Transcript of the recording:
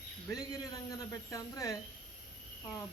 ಬಿಳಿಗಿರಿ ರಂಗನ ಬೆಟ್ಟ ಅಂದರೆ.